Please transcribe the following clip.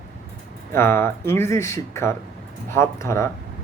ইংরেজি শিক্ষার ভাবধারা।